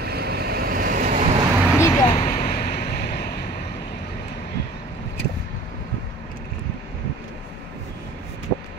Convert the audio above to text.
ये क्या?